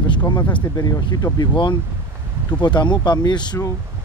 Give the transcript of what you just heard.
Βρισκόμαθα στην περιοχή των πηγών του ποταμού Παμίσου.